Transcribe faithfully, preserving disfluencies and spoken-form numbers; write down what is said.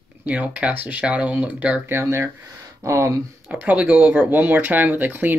you know, cast a shadow and look dark down there. Um, I'll probably go over it one more time with a clean